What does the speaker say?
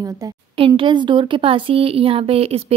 होता है। Entrance door के पास ही यहाँ पे।